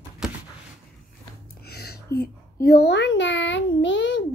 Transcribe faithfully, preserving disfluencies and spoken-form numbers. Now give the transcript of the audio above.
Your nan may.